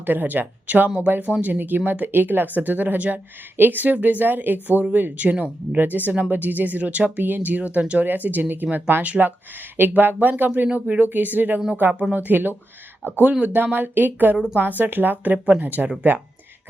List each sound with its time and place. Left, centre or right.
0.0 s speech: right